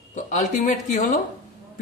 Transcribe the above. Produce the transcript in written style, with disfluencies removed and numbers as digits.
তো আলটিমেট কি হলো?